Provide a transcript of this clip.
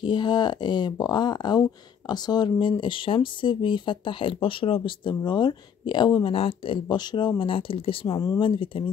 فيها بقع أو اثار من الشمس، بيفتح البشرة باستمرار، بيقوي مناعة البشرة ومناعة الجسم عموما. فيتامين.